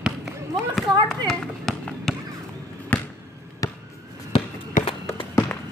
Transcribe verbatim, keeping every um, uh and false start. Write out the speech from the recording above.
म शर्ट।